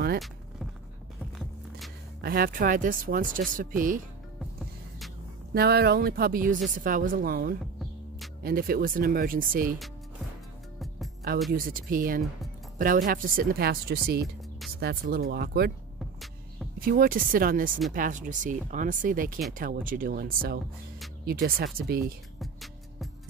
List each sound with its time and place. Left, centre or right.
2.2 s speech: right
5.5 s speech: right
11.5 s speech: right
16.8 s speech: right
22.4 s music: centre